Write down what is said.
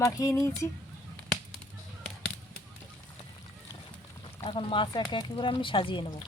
মাখিয়ে নিয়েছি। এখন মাছ একে একে করে আমি সাজিয়ে নেব।